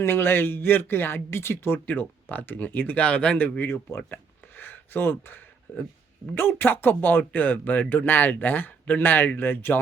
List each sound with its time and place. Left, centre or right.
0.0 s speech: left
1.9 s speech: left
3.9 s a sound: left
6.3 s speech: left